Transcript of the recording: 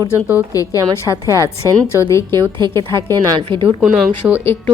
পর্যন্ত কে কে আমার সাথে আছেন, যদি কেউ থেকে থাকেন আর ভিডিওর কোনো অংশ একটু